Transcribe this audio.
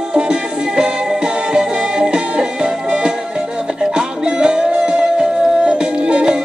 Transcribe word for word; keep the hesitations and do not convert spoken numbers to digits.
Loving, loving, loving, loving, loving, loving. I'll be loving you.